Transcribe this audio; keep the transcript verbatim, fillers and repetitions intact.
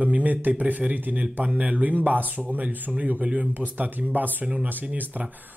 Mi mette i preferiti nel pannello in basso, o meglio sono io che li ho impostati in basso e non a sinistra.